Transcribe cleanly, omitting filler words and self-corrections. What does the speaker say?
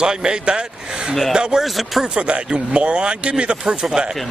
I made that? No. Now, where's the proof of that, you moron? Give me the proof of that.